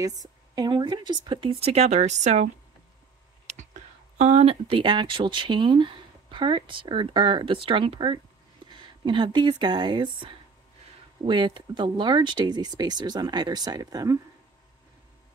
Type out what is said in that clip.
And we're gonna just put these together. So on the actual chain part, or the strung part, I'm gonna have these guys with the large daisy spacers on either side of them.